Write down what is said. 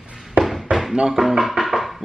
Knock on.